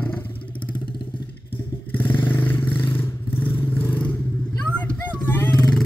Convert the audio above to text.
You're too late.